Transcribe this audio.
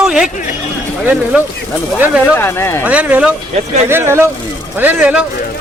15,000, 15,000, 15,000, 15,000, 15,000.